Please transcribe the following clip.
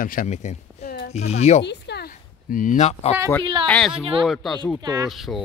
Semmit én. Jó. Na, akkor ez volt az utolsó.